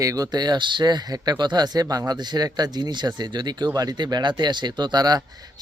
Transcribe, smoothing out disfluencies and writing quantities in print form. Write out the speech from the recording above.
এগোতে আসছে। একটা কথা আছে, বাংলাদেশের একটা জিনিস আছে, যদি কেউ বাড়িতে বেড়াতে আসে তো তারা